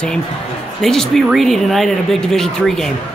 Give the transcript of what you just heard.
Team. They just beat Reedy tonight at a big Division III game.